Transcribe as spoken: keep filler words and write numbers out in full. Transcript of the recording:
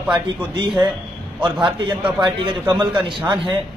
Party को दी है और भारतीय जनता पार्टी का जो कमल का निशान है।